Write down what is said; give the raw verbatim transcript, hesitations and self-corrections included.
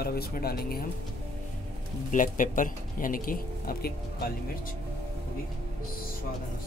और अब इसमें डालेंगे हम ब्लैक पेपर, यानी कि आपकी काली मिर्च, वो भी स्वाद अनुसार।